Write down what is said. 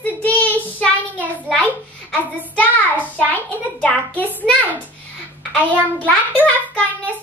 The day shining as light as the stars shine in the darkest night. I am glad to have kindness.